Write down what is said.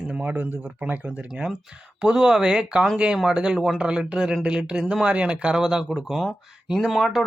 இந்த மாடு வந்து விற்பனைக்கு வந்துருங்க. பொதுவாகவே காங்கேய மாடுகள் 1.5 லிட்டரு 2 லிட்டரு இந்த மாதிரியான கறவை தான் கொடுக்கும். இந்த மாட்டோட.